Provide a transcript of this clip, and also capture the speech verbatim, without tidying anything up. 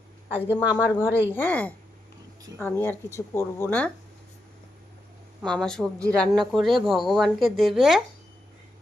আজকে মামার ঘরেই, হ্যাঁ, আমি আর কিছু করব না। মামা সবজি রান্না করে ভগবানকে দেবে।